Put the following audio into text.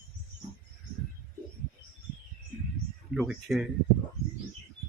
ลูกไอ้เข้